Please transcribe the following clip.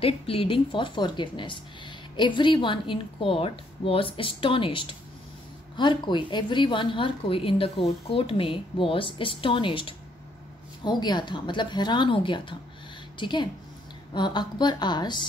Pleading for forgiveness. Everyone in court was astonished. हर कोई, everyone हर कोई, in the court, court में, was astonished हो गया था, मतलब हैरान हो गया था, ठीक है। अकबर आस।